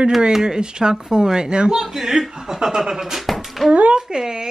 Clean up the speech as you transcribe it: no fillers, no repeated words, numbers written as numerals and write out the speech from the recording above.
Refrigerator is chock full right now. Lucky! Okay.